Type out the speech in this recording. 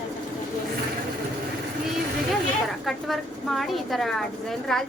ಸ್ಲೀವ್ಸ್ಗೆ ಈ ಥರ cut work ಮಾಡಿ ಈ ಥರ ಡಿಸೈನ್.